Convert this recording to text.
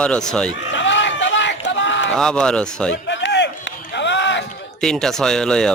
আবারও ছয়, আবারও ছয়, তিনটা ছয় হলো।